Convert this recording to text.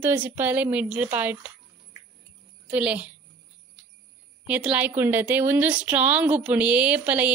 ತೋಜಿಪಾಲೆ middle part ತುಲೆ ಏತ್ ಲಾಯ್ಕ್ ಉಂಡತೆ. ಒಂದು strong ಉಪ್ಪುಂಡು ಏಪಲ.